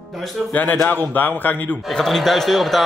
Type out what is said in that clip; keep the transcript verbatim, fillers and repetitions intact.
duizend euro. Ja, nee, daarom. Daarom ga ik niet doen. Ik ga toch niet duizend euro betalen?